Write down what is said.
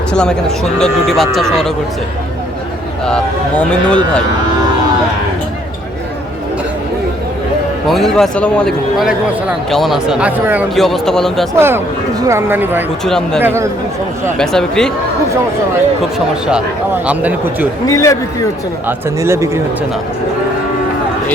ছিলাম এখানে সুন্দর দুটি বাচ্চা সংগ্রহ করছে মমিনুল ভাই। মমিনুল ভাই, আসসালামু আলাইকুম। ওয়ালাইকুম আসসালাম। কেমন আছেন? আছি ভাই, আলহামদুলিল্লাহ। কি অবস্থা বলেন তো আজকে? প্রচুর আমদানি ভাই। প্রচুর আমদানি। বেচার খুব সমস্যা। বেচা বিক্রি খুব সমস্যা ভাই। খুব সমস্যা, আমদানি প্রচুর, নিলে বিক্রি হচ্ছে না। আচ্ছা, নিলে বিক্রি হচ্ছে না।